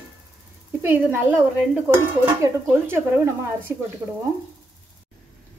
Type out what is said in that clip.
இப்போ இது நல்லா ஒரு 2 கொதி கொதிக்கட்டும். கொதித்த பிறகு நம்ம அரிசி போட்டுக்கிடுவோம்.